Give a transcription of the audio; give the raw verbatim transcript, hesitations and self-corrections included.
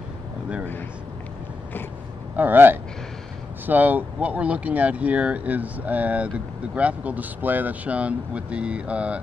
Oh, there it is. All right. So what we're looking at here is uh, the, the graphical display that's shown with the uh,